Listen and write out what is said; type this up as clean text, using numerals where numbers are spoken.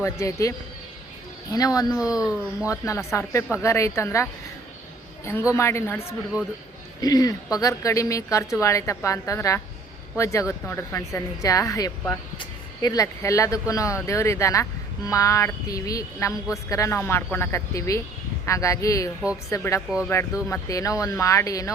ವಜ್ಜೈತಿ. ಏನೋ ಒಂದು 30-40 ಸಾವಿರ ರೂಪಾಯಿ ಪಗಾರ ಐತಂದ್ರೆ ಹೆಂಗೋ ಮಾಡಿ ನಡ್ಸ್ಬಿಡ್ಬೋದು. ಪಗಾರ ಕಡಿಮೆ, ಖರ್ಚು ಭಾಳ ಐತಪ್ಪ ಅಂತಂದ್ರೆ ವಜ್ಜಾಗುತ್ತೆ ನೋಡ್ರಿ ಫ್ರೆಂಡ್ಸ, ನಿಜ. ಯಪ್ಪ, ಇರ್ಲಕ್ಕ, ಎಲ್ಲದಕ್ಕೂ ದೇವ್ರಿದಾನ, ಮಾಡ್ತೀವಿ, ನಮಗೋಸ್ಕರ ನಾವು ಮಾಡ್ಕೊಳಕತ್ತೀವಿ. ಹಾಗಾಗಿ ಹೋಪ್ಸ್ ಬಿಡಕ್ಕೆ ಹೋಗ್ಬಾರ್ದು. ಮತ್ತೇನೋ ಒಂದು ಮಾಡಿ ಏನೋ.